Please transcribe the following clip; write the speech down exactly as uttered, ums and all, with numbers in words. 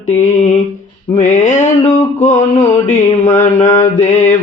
మేలుకొనుడి మన దేవ.